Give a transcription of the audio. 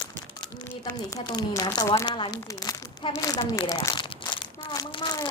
มีตำหนิแค่ตรงนี้นะ แต่ว่าน่ารักจริงๆ แทบไม่มีตำหนิเลยอะ น่ารักมากๆเลย。